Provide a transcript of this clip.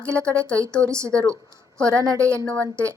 ಬಾಗಿಲ ಕಡೆ ಕೈ ತೋರಿಸಿದರು, ಹೊರನಡೆ ಎನ್ನುವಂತೆ.